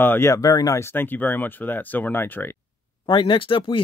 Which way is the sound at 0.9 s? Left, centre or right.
Left.